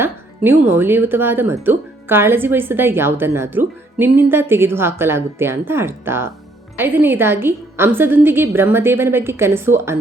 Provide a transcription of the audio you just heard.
ನೀವು ಮೌಲ್ಯಯುತವಾದ ಮತ್ತು ಕಾಳಜಿ ವಹಿಸದ ಯಾವುದನ್ನಾದರೂ ನಿಮ್ಮಿಂದ ತೆಗೆದುಹಾಕಲಾಗುತ್ತೆ ಅಂತ ಅರ್ಥ. ಐದನೆಯದಾಗಿ, ಹಂಸದೊಂದಿಗೆ ಬ್ರಹ್ಮದೇವನ ಬಗ್ಗೆ ಕನಸು.